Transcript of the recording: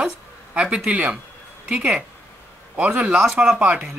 Epithelium, ठीक है। और जो लास्ट वाला पार्ट है।